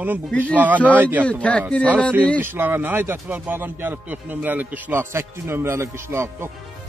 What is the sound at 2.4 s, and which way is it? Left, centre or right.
Speech, right.